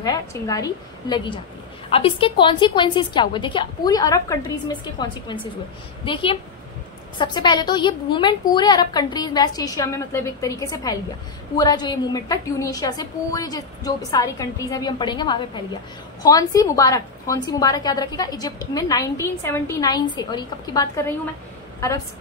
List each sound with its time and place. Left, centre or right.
0.0 s a woman's voice: centre